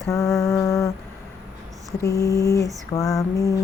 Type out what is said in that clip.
Shri Swami.